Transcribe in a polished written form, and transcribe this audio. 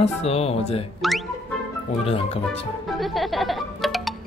감았어 어제. 오늘은 안 감았지만.